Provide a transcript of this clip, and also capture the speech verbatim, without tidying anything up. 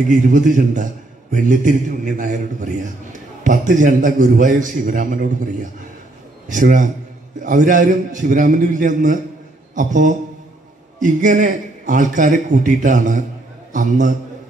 ഇരുപത് ചെണ്ട വെള്ളിത്തിരുത്തി ഉണ്ണി നായരോട് പറയുക, പത്ത് ചെണ്ട ഗുരുവായൂർ ശിവരാമനോട് പറയുക. ശിവരാം അവരാരും ശിവരാമനും ഇല്ല അന്ന്. അപ്പോൾ ഇങ്ങനെ ആൾക്കാരെ കൂട്ടിയിട്ടാണ് അന്ന്.